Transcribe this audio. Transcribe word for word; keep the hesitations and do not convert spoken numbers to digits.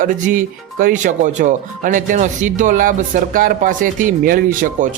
અરજી કરી શકો છો અને તેનો સીધો લાભ સરકાર પાસેથી મેળવી શકો છો.